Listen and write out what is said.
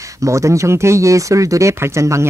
모든 형태의 예술들의 발전 방향.